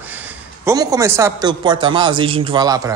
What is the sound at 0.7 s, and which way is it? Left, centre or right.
Speech, centre.